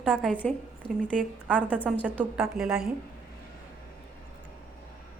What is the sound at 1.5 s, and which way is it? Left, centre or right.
A woman's voice, centre.